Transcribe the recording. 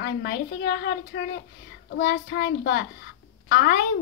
I might have figured out how to turn it last time, but I